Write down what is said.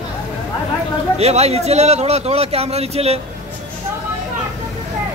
ए भाई, नीचे ले लो थोड़ा थोड़ा, कैमरा नीचे ले।